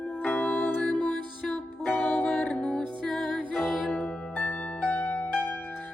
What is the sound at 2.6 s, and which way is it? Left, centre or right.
Music, left.